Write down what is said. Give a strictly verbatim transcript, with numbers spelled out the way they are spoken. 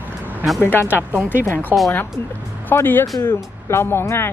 นะครับเป็นการจับตรงที่แผงคอนะครับ ข้อดีก็คือเรามองง่าย